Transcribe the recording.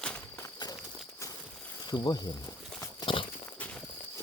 คือบ่เห็น